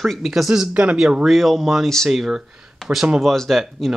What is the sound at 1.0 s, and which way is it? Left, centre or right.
Speech, centre.